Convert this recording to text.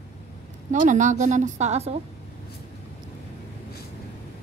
No, nanaga na sa taas oh.